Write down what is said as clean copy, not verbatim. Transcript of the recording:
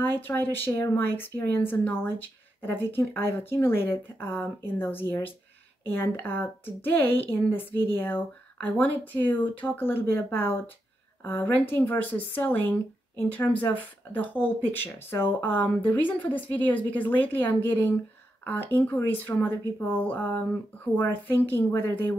I try to share my experience and knowledge that I've accumulated in those years. And today in this video, I wanted to talk a little bit about renting versus selling in terms of the whole picture. So the reason for this video is because lately I'm getting inquiries from other people who are thinking whether they